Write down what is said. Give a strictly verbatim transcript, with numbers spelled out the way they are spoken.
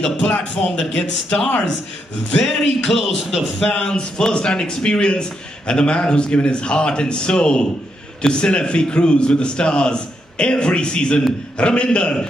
The platform that gets stars very close to the fans' first-hand experience, and the man who's given his heart and soul to Celebfie Cruise with the stars every season, Raminder.